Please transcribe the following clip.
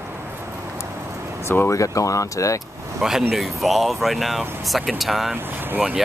So what we got going on today? We're heading to Evolve right now. Second time. We went